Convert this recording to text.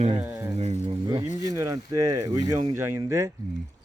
그 임진왜란 때 의병장인데.